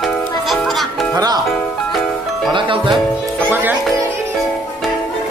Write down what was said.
फरा। फरा क्या होता है आपका? क्या है?